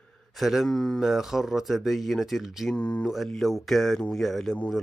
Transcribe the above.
فلما خر تبينت الجن أن لو كانوا يعلمون.